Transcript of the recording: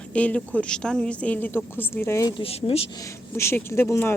50 kuruştan 159 liraya düşmüş. Bu şekilde bunlar.